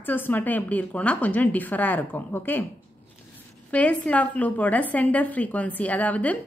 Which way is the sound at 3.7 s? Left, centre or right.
Centre.